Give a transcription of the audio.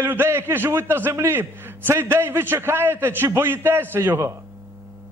Людей, які живуть на землі. Цей день ви чекаєте чи боїтеся його?